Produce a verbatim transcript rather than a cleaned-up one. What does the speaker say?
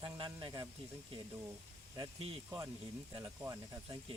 ทั้งนั้นนะครับที่สังเกตดูและที่ก้อนหินแต่ละก้อนนะครับ สังเก